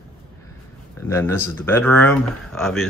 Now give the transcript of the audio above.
And then this is the bedroom. Obviously.